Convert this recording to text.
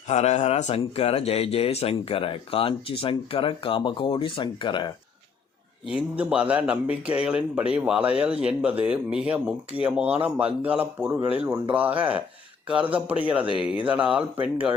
ஹரஹர சங்கர ஜெய ஜெய சங்கர, காஞ்சி சங்கர காமகோடி சங்கர. இந்து மத நம்பிக்கைகளின்படி வளையல் என்பது மிக முக்கியமான மங்கள பொருள்களில் ஒன்றாக கருதப்படுகிறது. இதனால் பெண்கள்